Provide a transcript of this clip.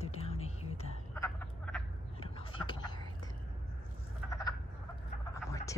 Down, I hear the, I don't know if you can hear it. A more